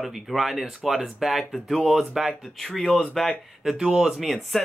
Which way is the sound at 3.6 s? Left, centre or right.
Centre.